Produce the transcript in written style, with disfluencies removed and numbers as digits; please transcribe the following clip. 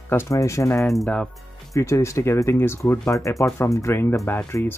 Customization and futuristic, everything is good, but apart from draining the battery.